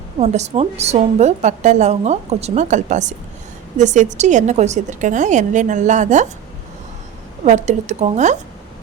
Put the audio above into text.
1.5 spoon சோம்பு, பட்டை, லவங்கம், கொஞ்சமாக கல்பாசி இதை சேர்த்துட்டு எண்ணெய் கொஞ்சம் சேர்த்துருக்கேங்க. எண்ணெயிலே நல்லா அதை வறுத்து எடுத்துக்கோங்க.